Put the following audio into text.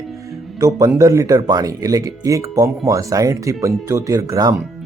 તો 15 લીટર પાણી એટલે કે એક પંપમાં 60થી 75 ગ્રામ.